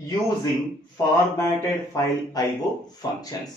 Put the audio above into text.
Using formatted file IO functions.